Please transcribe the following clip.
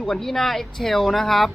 อยู่กันที่หน้า Excel นะครับ